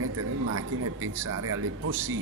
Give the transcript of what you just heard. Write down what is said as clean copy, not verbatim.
Mettere in macchina e pensare alle possibili.